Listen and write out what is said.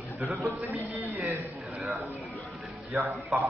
De l'Auto de Semilly et Par.